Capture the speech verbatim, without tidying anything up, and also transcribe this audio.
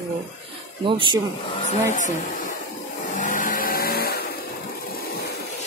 Ну, в общем, знаете...